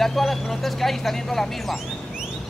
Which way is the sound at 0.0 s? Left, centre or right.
Centre.